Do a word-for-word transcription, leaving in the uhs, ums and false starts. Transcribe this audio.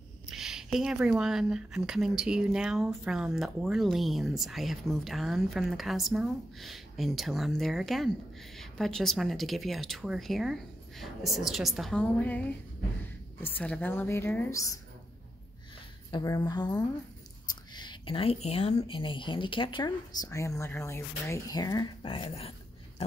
Hey everyone, I'm coming to you now from the Orleans. I have moved on from the Cosmo until I'm there again. But just wanted to give you a tour here. This is just the hallway, the set of elevators, a room hall, and I am in a handicapped room, so I am literally right here by that.